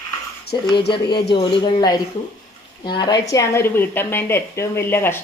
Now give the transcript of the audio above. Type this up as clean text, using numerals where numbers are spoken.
ചെറിയ ചെറിയ ജോലികളിലായിരിക്കും. ഞായറാഴ്ചയാണ് ഒരു വീട്ടമ്മേന്റെ ഏറ്റവും വലിയ.